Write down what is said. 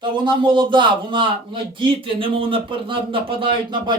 Та вона молода, вона діти, немов нападають на батьків.